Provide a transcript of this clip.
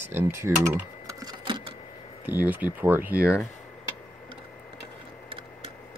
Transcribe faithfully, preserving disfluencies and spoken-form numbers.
Into the U S B port here.